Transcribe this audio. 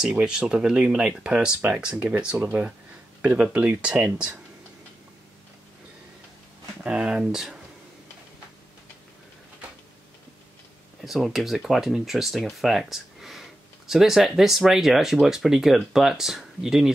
Which sort of illuminate the perspex and give it sort of a bit of a blue tint. And it sort of gives it quite an interesting effect. So this radio actually works pretty good, but you do need